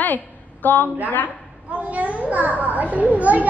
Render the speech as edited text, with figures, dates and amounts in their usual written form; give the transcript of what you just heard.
Ê, con rắn. Con rắn ở dưới.